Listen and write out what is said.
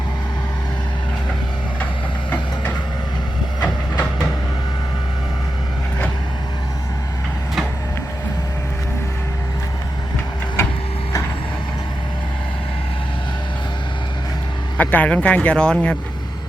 อากาศค่อนข้างจะร้อนครับ